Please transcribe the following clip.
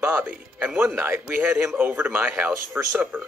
Bobby, and one night we had him over to my house for supper.